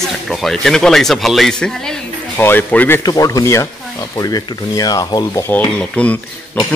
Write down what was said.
হয়, কেনেকুৱা লাগিছে? ভাল লাগিছে? হয়, পৰিৱেশটো বৰ ধুনীয়া, পৰিৱেশটো ধুনীয়া, আহল বহল, নতুন নতুন।